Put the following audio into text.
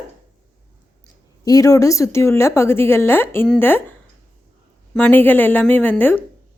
ஈரோடு சுற்றியுள்ள பகுதிகளில் இந்த மனைகள் எல்லாமே வந்து.